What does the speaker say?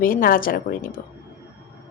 নাড়াচাড়া করে নিব।